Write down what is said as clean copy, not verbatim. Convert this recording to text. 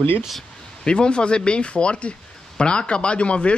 Litros. E vamos fazer bem forte pra acabar de uma vez.